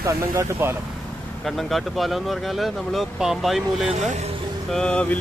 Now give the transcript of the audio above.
കണ്ണങ്കാട്ട് പാലം. കണ്ണങ്കാട്ട് പാലം എന്ന് പറഞ്ഞാൽ നമ്മൾ പാമ്പായി മൂലയിൽ നിന്ന്.